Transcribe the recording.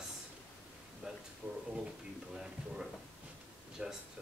But for all people and for just.